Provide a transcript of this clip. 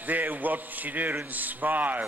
There watching her and smile.